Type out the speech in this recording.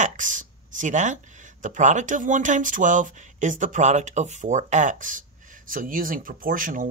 See that? The product of 1 times 12 is the product of 4x. So using proportional